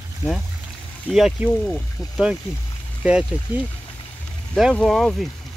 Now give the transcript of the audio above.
Né? E aqui o tanque PET aqui devolve.